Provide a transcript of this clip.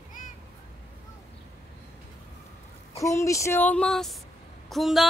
Kum bir şey olmaz. Kumdan.